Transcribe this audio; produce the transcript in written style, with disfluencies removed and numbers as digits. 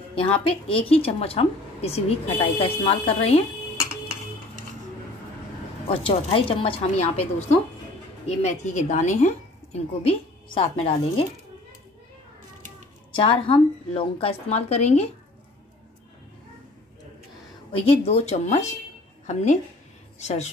यहाँ पे एक ही चम्मच हम पिसी हुई खटाई का इस्तेमाल कर रहे हैं और चौथाई चम्मच हम यहाँ पे दोस्तों ये मेथी के दाने हैं, इनको भी साथ में डालेंगे। 4 हम लौंग का इस्तेमाल करेंगे और ये 2 चम्मच हमने सरसों।